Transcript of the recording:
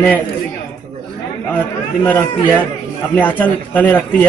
में रखती है, अपने आंचल तले रखती है।